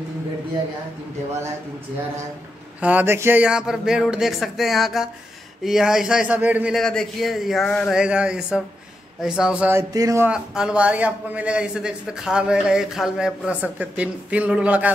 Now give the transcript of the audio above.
3 bed दिया गया है, 3 टेबल है, 3 चेयर है। हाँ देखिए यहाँ पर बेड उड देख सकते हैं, यहाँ का यहाँ ऐसा ऐसा बेड मिलेगा। देखिए यहाँ रहेगा ये सब ऐसा वैसा। 3 गो अलमारी आपको मिलेगा, जिसे देख सकते हैं खाल रहेगा, एक खाल में आप रह सकते हैं, तीन लड़का।